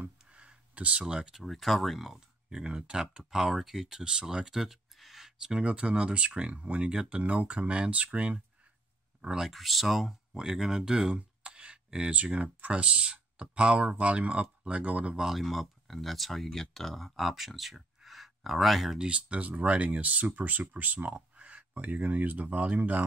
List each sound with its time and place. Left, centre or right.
0.3 s a sound: right
1.0 s speech: centre
1.4 s speech: centre
2.1 s speech: right
4.0 s speech: right
4.6 s speech: centre; by 8.4 s right
9.4 s speech: centre
10.3 s speech: centre
12.1 s speech: right
15.1 s speech: centre
15.4 s speech: centre
18.9 s speech: right